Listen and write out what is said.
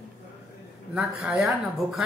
ना खाया ना भूखा।